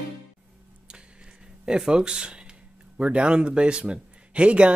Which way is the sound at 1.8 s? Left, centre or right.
Centre.